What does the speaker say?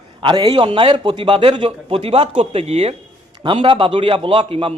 আর এই অন্যায়ের প্রতিবাদ করতে গিয়ে আমরা বাদুড়িয়া ব্লক ইমাম।